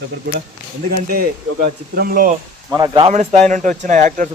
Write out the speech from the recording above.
ఒక్కరు కూడా. ఎందుకంటే ఒక చిత్రంలో మన గ్రామీణ స్థాయి నుండి వచ్చిన యాక్టర్స్.